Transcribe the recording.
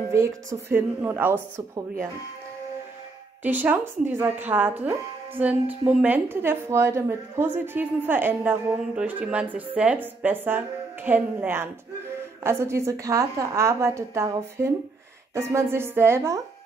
Weg zu finden und auszuprobieren. Die Chancen dieser Karte sind Momente der Freude mit positiven Veränderungen, durch die man sich selbst besser kennenlernt. Also diese Karte arbeitet darauf hin, dass man sich selber